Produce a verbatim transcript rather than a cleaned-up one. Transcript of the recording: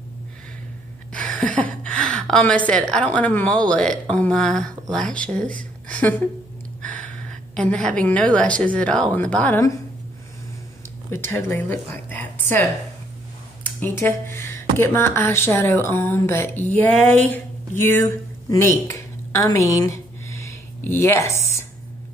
I almost said, I don't want a mullet on my lashes. And having no lashes at all on the bottom would totally look like that. So, need to get my eyeshadow on, but yay, Younique. I mean, yes.